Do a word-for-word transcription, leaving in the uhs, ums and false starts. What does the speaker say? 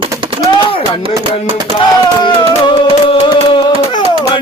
കണ്ണും കണ്ണും കാത്തിരുന്നു.